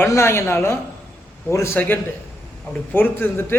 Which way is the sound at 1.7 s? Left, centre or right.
Left.